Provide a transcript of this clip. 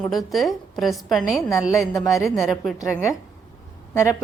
கொடுத்து ப்ரெஸ் பண்ணி நல்லா இந்த மாதிரி நிரப்பிட்டுருங்க. நிரப்பி.